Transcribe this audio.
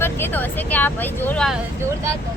કહેતો હશે કે આ ભાઈ જોરદાર.